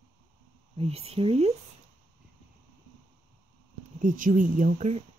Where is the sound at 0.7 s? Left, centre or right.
Centre.